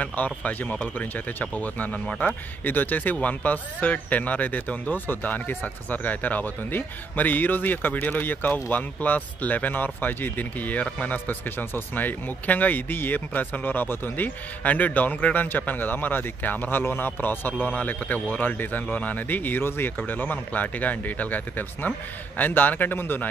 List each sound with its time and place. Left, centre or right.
0.0 s speech: left